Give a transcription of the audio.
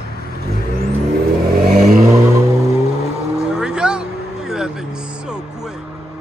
There we go. Look at that thing, so quick.